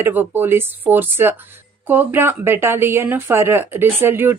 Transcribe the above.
Police Force Cobra Battalion for Resolute.